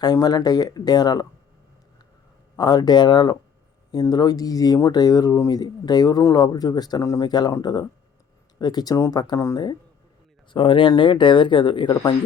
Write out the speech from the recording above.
ఖైమాలు అంటే అయ్యే డేరాలు, 6 డేరాలు. ఇందులో ఇదేమో డ్రైవర్ రూమ్. ఇది డ్రైవర్ రూమ్ లోపల చూపిస్తానండి మీకు ఎలా ఉంటుందో. అది కిచెన్ రూమ్ పక్కన ఉంది. సారీ అండి, డ్రైవర్ కాదు, ఇక్కడ పని.